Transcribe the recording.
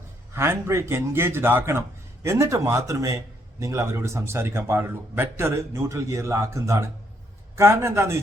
Hand brake engaged ആക്കണം. എന്നിട്ട് മാത്രമേ നിങ്ങൾ അവരോട് സംസാരിക്കാൻ പാടുള്ളൂ. Better neutral ഗിയറിൽ ആക്കുന്നതാണ്. കാരണം എന്താണെന്ന്